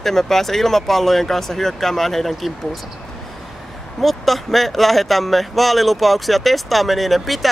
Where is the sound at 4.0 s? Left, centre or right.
Centre.